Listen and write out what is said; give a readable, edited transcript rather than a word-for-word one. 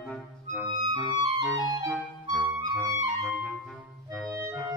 (no speech)